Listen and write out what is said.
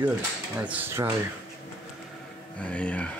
Good. Let's try a